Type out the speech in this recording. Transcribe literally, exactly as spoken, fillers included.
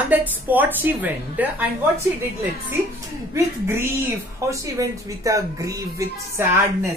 On that spot she went, and what she did, let's see. With grief, how she went with a grief, with sadness.